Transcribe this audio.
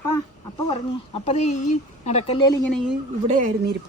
അപ്പ പറഞ്ഞു, അപ്പതേ ഈ നടക്കല്ലേൽ ഇങ്ങനെ ഈ ഇവിടെയായിരുന്നു ഇരിപ്പ്.